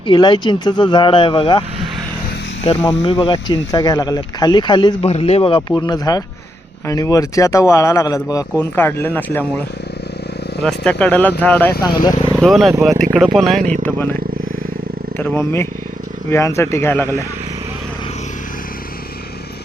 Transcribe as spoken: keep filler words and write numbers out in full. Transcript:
इलाई चिंचेचं झाड आहे बघा. तर मम्मी बघा चिंचा घ्यायला लागल्यात. खाली खालीच भरले बघा पूर्ण झाड आणि वरचे आता वाळा लागल्यात बघा, कोण काढले नसल्यामुळं. रस्त्याकडेलाच झाड आहे चांगलं, दोन आहेत बघा, तिकडं पण आहे आणि इथं पण आहे. तर मम्मी विहानसाठी घ्यायला लागल्या.